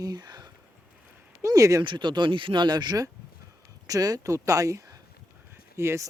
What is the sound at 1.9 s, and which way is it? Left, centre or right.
Speech, right.